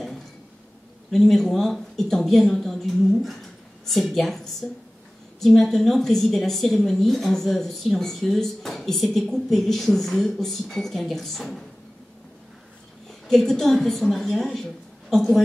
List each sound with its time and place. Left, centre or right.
1.1 s speech: centre
13.3 s speech: centre